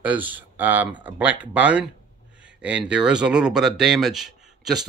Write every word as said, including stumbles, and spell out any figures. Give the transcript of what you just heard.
is um, a black bone, and there is a little bit of damage just